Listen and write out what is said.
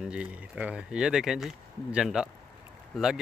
जी। तो ये देखें जी, झंडा लग।